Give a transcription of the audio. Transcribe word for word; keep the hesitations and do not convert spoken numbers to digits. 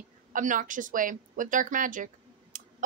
obnoxious way, with dark magic.